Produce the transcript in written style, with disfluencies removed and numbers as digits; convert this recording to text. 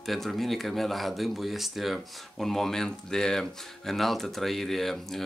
Pentru mine, Cărmeda Hadâmbu este un moment de înaltă trăire.